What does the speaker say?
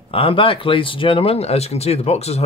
I'm back, ladies and gentlemen. As you can see, the box is